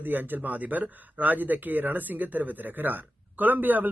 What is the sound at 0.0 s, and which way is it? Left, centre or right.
Speech, right.